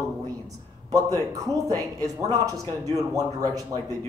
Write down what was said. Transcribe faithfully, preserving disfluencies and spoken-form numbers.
Leans. But the cool thing is we're not just gonna do it in one direction like they do.